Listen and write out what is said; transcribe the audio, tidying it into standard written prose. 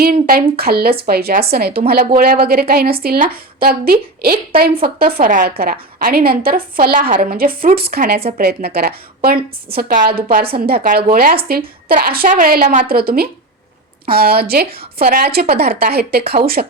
3 time खाल्लंच पाहिजे असं नाही. तुम्हाला गोळ्या वगैरे काही नसतील ना, तर अगदी एक टाईम फक्त फराळ करा आणि नंतर फलाहार म्हणजे फ्रूट्स खाण्याचा प्रयत्न करा. पण सकाळ, दुपार, संध्याकाळ गोळ्या असतील तर अशा वेळेला मात्र तुम्ही जे फराळाचे पदार्थ आहेत ते खाऊ शकता.